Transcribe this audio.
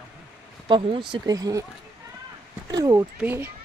पहुंच चुके हैं रोड पे।